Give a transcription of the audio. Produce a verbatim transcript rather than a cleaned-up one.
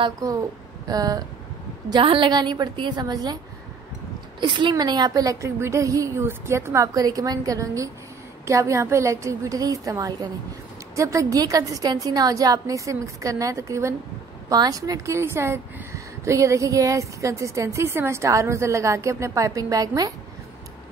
आपको जान लगानी पड़ती है, समझ लें। इसलिए मैंने यहाँ पे इलेक्ट्रिक बीटर ही यूज़ किया। तो मैं आपको रिकमेंड करूँगी कि आप यहाँ पे इलेक्ट्रिक बीटर ही इस्तेमाल करें। जब तक ये कंसिस्टेंसी ना हो जाए, आपने इसे मिक्स करना है तकरीबन पाँच मिनट के लिए शायद। तो ये देखिए ये है इसकी कंसिस्टेंसी। इसे मैं स्टार नोज़ल लगा के अपने पाइपिंग बैग में।